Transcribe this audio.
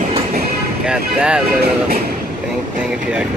Got that little thing if you